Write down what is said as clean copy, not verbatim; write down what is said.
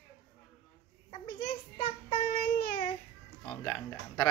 Tapi dia stuck tangannya. Oh, enggak. Ntar.